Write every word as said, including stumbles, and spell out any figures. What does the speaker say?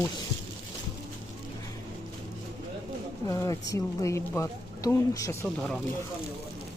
Ось. Е, Цілий батон шістсот грамів.